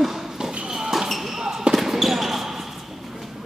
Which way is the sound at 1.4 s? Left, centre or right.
Centre.